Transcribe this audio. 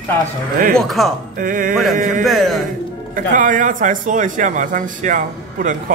大小的，我靠，快2000倍了！靠腰才说一下，马上笑，不能。